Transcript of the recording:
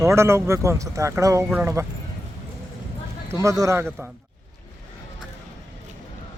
ರೋಡಲ್ಲಿ ಹೋಗ್ಬೇಕು ಅನ್ಸುತ್ತೆ, ಆ ಕಡೆ ಹೋಗ್ಬಿಡೋಣ ಬಾ, ತುಂಬ ದೂರ ಆಗುತ್ತಾ ಅಂತ.